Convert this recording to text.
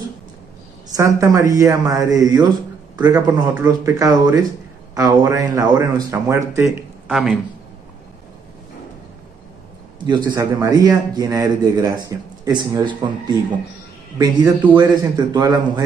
Santa María, Madre de Dios, ruega por nosotros los pecadores, ahora en la hora de nuestra muerte. Amén. Dios te salve María, llena eres de gracia, el Señor es contigo. Bendita tú eres entre todas las mujeres.